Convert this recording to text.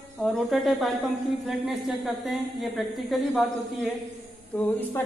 Rotor type oil pump की flatness check करते हैं, ये प्रैक्टिकली बात होती है। तो इस प्रकार।